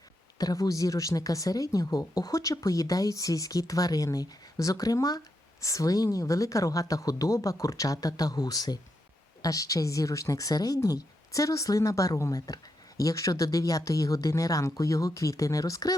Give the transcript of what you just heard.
Траву зірочника середнього охоче поїдають свійські тварини, зокрема свині, велика рогата худоба, курчата та гуси. А ще зірочник середній – це рослина-барометр. Якщо до 9 години ранку його квіти не розкрилися,